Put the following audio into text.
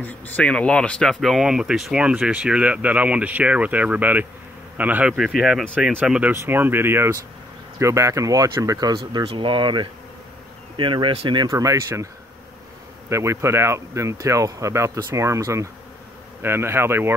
Seeing a lot of stuff go on with these swarms this year that I wanted to share with everybody. And I hope if you haven't seen some of those swarm videos, go back and watch them, because there's a lot of interesting information that we put out and tell about the swarms and how they work.